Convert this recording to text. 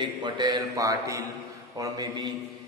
Patel, Patil, or maybe.